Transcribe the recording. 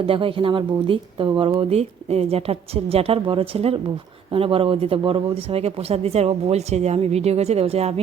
দেখো এখানে আমার বৌদি, তো বড় বৌদি, জ্যাঠার বড় ছেলের বউ, মানে বড় বৌদি। তো বড় বৌদি সবাইকে প্রসাদ দিচ্ছে, আর ও বলছে যে আমি ভিডিও করছি, তো বলছে আমি।